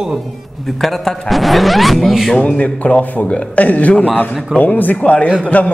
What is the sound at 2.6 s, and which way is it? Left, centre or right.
A man's voice, left.